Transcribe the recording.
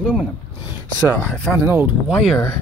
Aluminum. So I found an old wire.